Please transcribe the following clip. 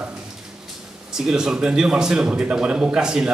Sí que lo sorprendió Marcelo porque Tacuarembó casi en la